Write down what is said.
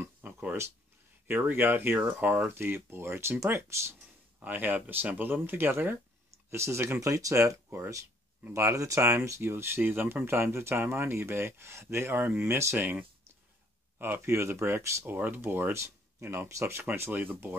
Of course. Here we got here are the boards and bricks. I have assembled them together. This is a complete set, of course. A lot of the times you'll see them from time to time on eBay. They are missing a few of the bricks or the boards, you know, subsequently the board.